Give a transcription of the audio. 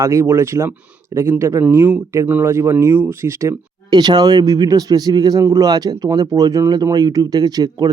আগেই বলেছিলাম, এটা কিন্তু একটা নিউ টেকনোলজি বা নিউ সিস্টেম। এছাড়াও এর বিভিন্ন স্পেসিফিকেশানগুলো আছে, তোমাদের প্রয়োজন হলে তোমরা ইউটিউব থেকে চেক করে।